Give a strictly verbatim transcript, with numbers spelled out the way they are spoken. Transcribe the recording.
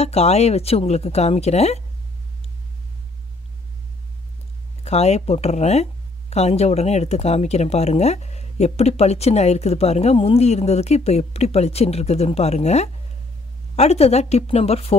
காய வச்சு உங்களுக்கு காமிக்கிறேன். காய போட்டுடுறேன். காஞ்ச உடனே எடுத்து காமிக்கிறேன் பாருங்கள். எப்படி பளிச்சுன்னு ஆயிருக்குது பாருங்கள். முந்தி இருந்ததுக்கு இப்போ எப்படி பளிச்சுன்னு இருக்குதுன்னு பாருங்கள். அடுத்ததாக tip number four.